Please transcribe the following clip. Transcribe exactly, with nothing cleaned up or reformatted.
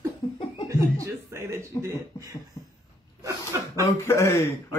Just say that you did. Okay.